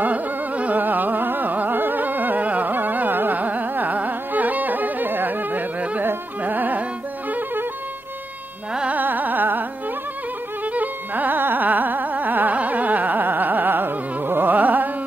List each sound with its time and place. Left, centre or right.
0.0 s carnatic music: right
8.8 s carnatic music: right